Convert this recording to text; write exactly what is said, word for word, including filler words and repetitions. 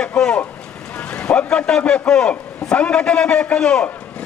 ಒಗ್ಗಟ್ಟಾಗಬೇಕು, ಸಂಘಟನೆ ಬೇಕದು.